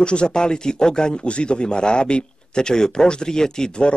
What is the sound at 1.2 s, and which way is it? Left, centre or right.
Speech, left.